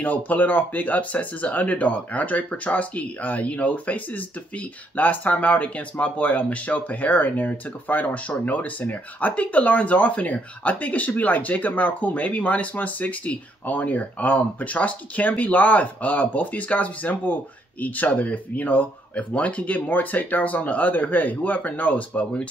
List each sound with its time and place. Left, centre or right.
0.0 s speech: left